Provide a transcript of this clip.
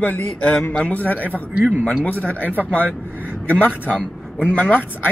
Man muss es halt einfach üben. Man muss es halt einfach mal gemacht haben. Und man macht es.